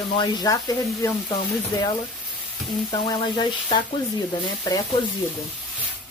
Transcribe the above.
Nós já ferventamos ela, então ela já está cozida, né? Pré-cozida.